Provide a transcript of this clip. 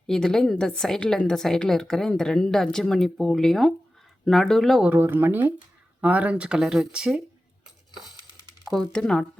இதில் இந்த சைடில் இருக்கிற இந்த ரெண்டு 5 மணி பூவிலையும் நடுவில் ஒரு ஒரு மணி ஆரஞ்சு கலர் வச்சு கோர்த்து நாட்.